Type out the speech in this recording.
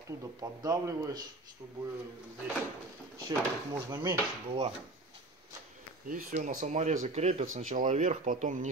Оттуда поддавливаешь, чтобы здесь щель как можно меньше была. И все, на саморезы крепят сначала вверх, потом низ.